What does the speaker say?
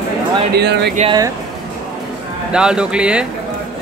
हमारे डिनर में क्या है? दाल ढोकली है।